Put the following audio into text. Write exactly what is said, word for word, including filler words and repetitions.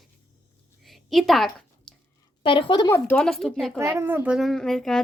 І так, переходимо до наступної колекції. Тепер ми будемо відкривати.